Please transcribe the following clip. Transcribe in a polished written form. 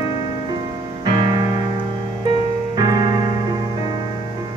(no speech)